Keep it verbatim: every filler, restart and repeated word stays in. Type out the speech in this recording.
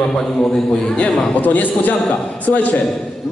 Ma pani młodej, bo jej nie ma, bo to niespodzianka. Słuchajcie.